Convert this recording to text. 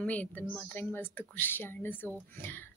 ಇತ್ತುಂಡು ಮಾತ್ರ ಎಂಕ್ ಮಸ್ತ್ ಖುಷಿ ಆಂಡ್. ಸೊ.